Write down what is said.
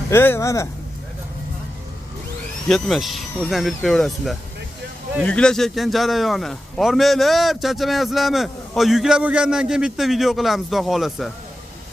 Ey, mana. 70. O'zidan bilib qo'yaverasizlar. Yuklashayotgan jarayoni. Hormanglar, charchamayapsizlarmi? Hop, yuklab bo'lgandan keyin bitta video qilamiz, xudo xolasa.